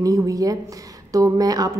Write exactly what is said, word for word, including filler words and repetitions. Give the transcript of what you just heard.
हुई है। तो मैं आप।